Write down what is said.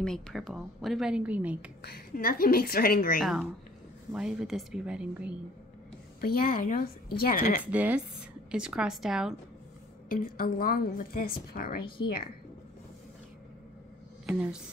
Make purple. What did red and green make? Nothing makes red and green. Oh. Why would this be red and green? But yeah, I know. Yeah. So it's this is crossed out. And along with this part right here. And there's